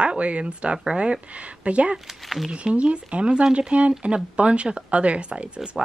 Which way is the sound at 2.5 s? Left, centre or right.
Right.